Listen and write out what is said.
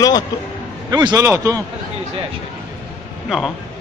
L'8. Hai visto l'8? No.